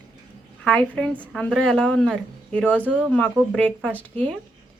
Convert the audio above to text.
Hi friends, అందరూ ఎలా ఉన్నారు? ఈరోజు మాకు బ్రేక్ఫాస్ట్కి